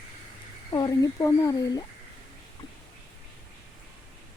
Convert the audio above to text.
ഉറങ്ങിപ്പോയെന്ന് അറിയില്ല.